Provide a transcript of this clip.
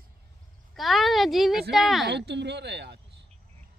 कहाँ है जी बेटा? बहुत तुम रो रहे आज।